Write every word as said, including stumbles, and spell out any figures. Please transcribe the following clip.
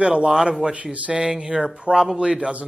That a lot of what she's saying here probably doesn't.